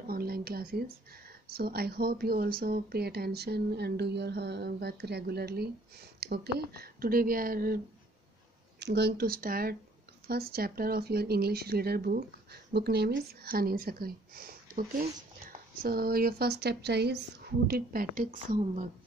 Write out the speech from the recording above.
Online classes. So I hope you also pay attention and do your work regularly. Okay, today we are going to start first chapter of your English reader book. Book name is Honeysuckle. Okay, so your first chapter is Who Did Patrick's Homework?